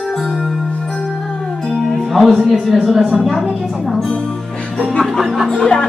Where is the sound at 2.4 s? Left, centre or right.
Centre.